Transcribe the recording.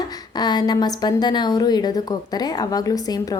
ನಮ್ಮ ಸ್ಪಂದನ ಅವರು ಇಡೋದಕ್ಕೆ ಹೋಗ್ತಾರೆ. ಆವಾಗಲೂ ಸೇಮ್.